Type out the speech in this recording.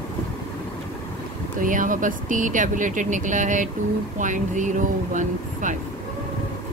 तो यहाँ हमारे पास टी टेबुलेटेड निकला है 2.015।